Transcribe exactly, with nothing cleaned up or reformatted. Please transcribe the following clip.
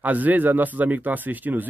Às vezes, as nossas amigas estão assistindo os